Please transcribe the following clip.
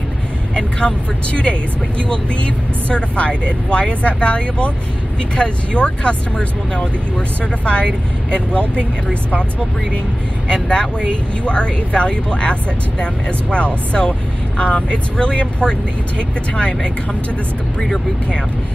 And come for 2 days, but you will leave certified. And why is that valuable? Because your customers will know that you are certified in whelping and responsible breeding, and that way you are a valuable asset to them as well. So it's really important that you take the time and come to this breeder boot camp.